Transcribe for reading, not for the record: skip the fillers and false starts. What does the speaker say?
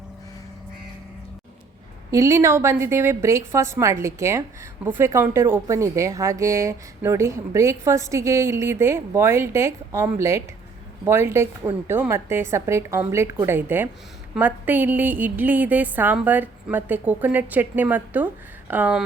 ಇಲ್ಲಿ ನಾವು ಬಂದಿದ್ದೇವೆ ಬ್ರೇಕ್ಫಾಸ್ಟ್ ಮಾಡಲಿಕ್ಕೆ. Buffet counter open ಇದೆ. ಹಾಗೆ ನೋಡಿ, ಬ್ರೇಕ್ಫಾಸ್ಟಿಗೆ ಇಲ್ಲಿದೆ boiled egg omelette, boiled egg ಉಂಟು ಮತ್ತು ಸಪ್ರೇಟ್ ಆಮ್ಲೆಟ್ ಕೂಡ ಇದೆ. ಮತ್ತು ಇಲ್ಲಿ ಇಡ್ಲಿ ಇದೆ, ಸಾಂಬಾರ್ ಮತ್ತು ಕೋಕೋನಟ್ ಚಟ್ನಿ ಮತ್ತು.